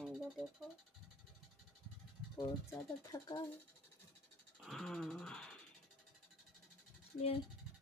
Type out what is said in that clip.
इधर देखो, बहुत ज़्यादा थका है, इसलिए।